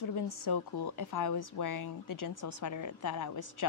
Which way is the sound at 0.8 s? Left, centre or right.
Left.